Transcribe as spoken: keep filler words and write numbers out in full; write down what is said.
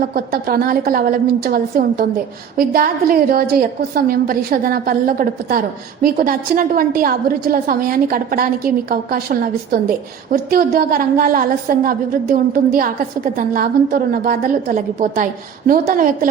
కొత్త ప్రణాళికలు అవలంబించవలసి ఉంటుంది. విద్యార్థులు ఈ రోజు ఎక్కువ సమయం పరిశోధన పనుల్లో గడుపుతారు. మీకు నచ్చినటువంటి అభిరుచుల సమయాన్ని గడపడానికి మీకు అవకాశం లభిస్తుంది. వృత్తి ఉద్యోగ రంగాల ఆలస్యంగా అభివృద్ధి ఉంటుంది. ఆకస్మిక ధన లాభంతో రుణ బాధలు తొలగిపోతాయి. నూతన వ్యక్తుల.